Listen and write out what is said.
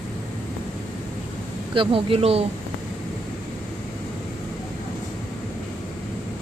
เกือบ6 ยูโร